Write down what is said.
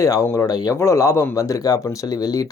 அவங்களோட எவ்வளோ லாபம் வந்திருக்கு அப்படின்னு சொல்லி வெளியிட்டு.